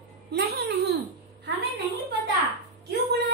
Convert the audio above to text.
नहीं नहीं, हमें नहीं पता। क्यों बुलाया?